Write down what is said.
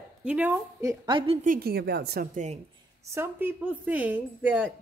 You know, I've been thinking about something. Some people think that